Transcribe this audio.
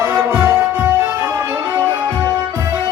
আমার বোন।